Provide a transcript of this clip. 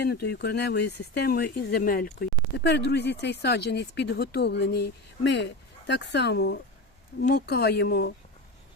Кореневою системою і земелькою. Тепер, друзі, цей саджанець підготовлений. Ми так само макаємо.